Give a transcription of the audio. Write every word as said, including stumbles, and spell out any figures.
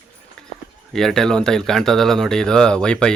Airtel ಅಂತ ಇಲ್ಲಿ ಕಾಣ್ತದಲ್ಲ ನೋಡಿ, ಇದು ವೈಫೈ.